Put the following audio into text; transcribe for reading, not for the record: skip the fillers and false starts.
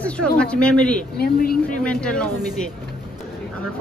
ཤོ་ང་བཅས་མེ་མོ་རི། མེ་མོ་རི། ཕི་རི་མེན་ཊལ་ནང་འོང་མི་འདི། हाम्रो।